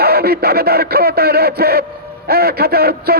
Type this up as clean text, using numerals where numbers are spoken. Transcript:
আওয়ামী তাবেদার ক্ষমতায় রয়েছে। 1000।